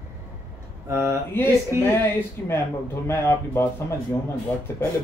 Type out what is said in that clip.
ये मैं आपकी बात समझ गया हूँ, मैं वक्त से पहले।